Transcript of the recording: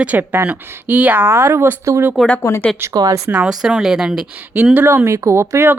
చెప్పాను. ఈ 6 వస్తువులు కూడా కొని తెచ్చుకోవాల్సిన అవసరం లేదండి. ఇందులో మీకు ఉపయోగ.